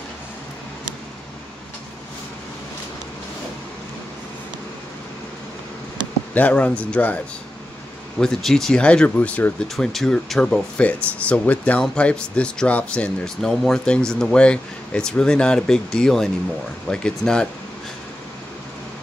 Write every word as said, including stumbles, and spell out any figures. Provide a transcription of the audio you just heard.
That runs and drives. With the G T Hydrobooster, the twin tur- turbo fits. So with downpipes, this drops in. There's no more things in the way. It's really not a big deal anymore. Like, it's not.